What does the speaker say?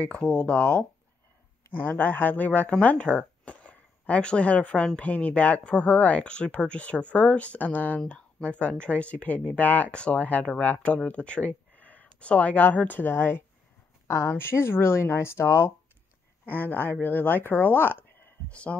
Cool doll, and I highly recommend her. I actually had a friend pay me back for her. I actually purchased her first, and then my friend Tracy paid me back, so I had her wrapped under the tree. So I got her today. She's a really nice doll, and I really like her a lot. So.